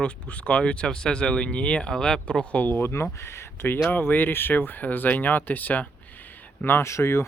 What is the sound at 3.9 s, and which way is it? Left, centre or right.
Speech, left.